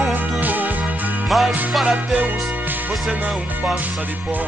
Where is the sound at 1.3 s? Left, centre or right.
Centre.